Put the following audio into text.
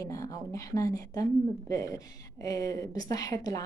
أو ان إحنا نهتم بصحة.